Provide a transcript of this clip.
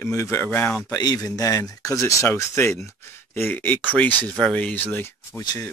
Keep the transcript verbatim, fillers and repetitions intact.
move it around. But even then, because it's so thin, it, it creases very easily, which is